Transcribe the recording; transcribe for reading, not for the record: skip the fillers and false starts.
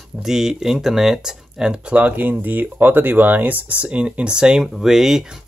the internet and plug in the other device in the same way.